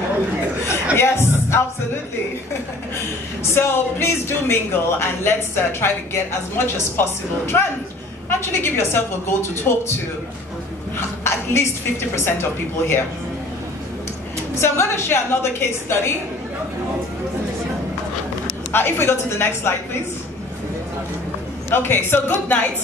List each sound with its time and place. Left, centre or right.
0.9 s music: left
3.4 s speech: left
11.0 s speech: left
14.5 s speech: left
18.7 s a woman's voice: left
21.6 s a woman's voice: left